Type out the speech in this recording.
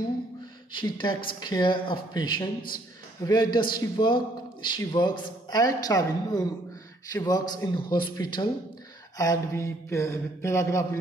She takes care of patients. Where does she work? She works at she works in hospital. And we paragraph.